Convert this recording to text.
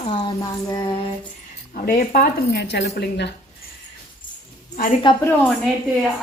நாங்கள் அப்படியே பார்த்துங்க செல்ல பிள்ளைங்களா. அதுக்கப்புறம் நேற்று.